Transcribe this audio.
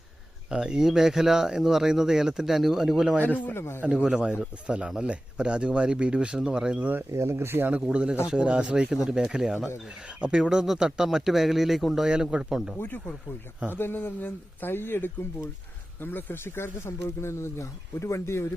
ഈ മേഖല എന്ന് പറയുന്നത് ഏലത്തിന്റെ അനുകൂലമായൊരു സ്ഥലമാണല്ലേ? അപ്പോൾ രാജകുമാരി ബി ഡിവിഷൻ എന്ന് പറയുന്നത് ഏലം കൃഷിയാണ് കൂടുതൽ കർഷകർ ആശ്രയിക്കുന്ന ഒരു മേഖലയാണ്. അപ്പോൾ ഇവിടെ നിന്ന് തട്ട മറ്റു മേഖലയിലേക്ക് കൊണ്ടുപോയാലും കുഴപ്പമുണ്ടോ? ഒരു കുഴപ്പമില്ല. അതെന്നു പറഞ്ഞാൽ തൈ എടുക്കുമ്പോൾ നമ്മളെ കൃഷിക്കാർക്ക് സംഭവിക്കണമെന്ന് പറഞ്ഞാൽ ഒരു വണ്ടി ഒരു